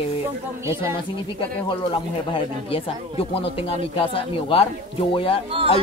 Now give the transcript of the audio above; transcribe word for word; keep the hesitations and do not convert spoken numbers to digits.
Eso no significa que solo la mujer va a hacer limpieza. Yo cuando tenga mi casa, mi hogar, yo voy a